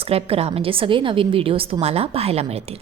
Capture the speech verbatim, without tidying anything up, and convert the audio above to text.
Subscribe करा, म्हणजे सगळे नवीन व्हिडिओज तुम्हाला पाहायला मिळतील.